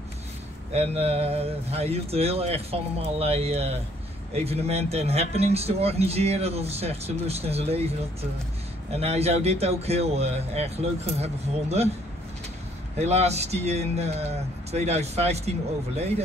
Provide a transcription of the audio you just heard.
En hij hield er heel erg van om allerlei evenementen en happenings te organiseren. Dat is echt zijn lust en zijn leven. En hij zou dit ook heel erg leuk hebben gevonden. Helaas is hij in 2015 overleden.